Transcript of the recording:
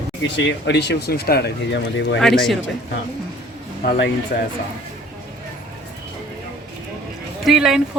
250 पासून स्टार्ट आहे ह्याच्यामध्ये बघा, हे लाईनचे. 250 रुपये. हां, हा लाईनचा आहे असा. Three line.